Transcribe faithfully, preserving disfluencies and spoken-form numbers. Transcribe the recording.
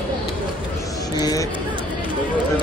Și